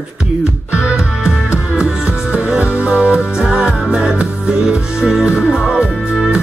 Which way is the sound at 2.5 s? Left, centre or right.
Right.